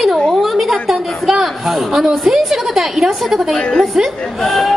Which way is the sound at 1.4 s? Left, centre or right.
Centre.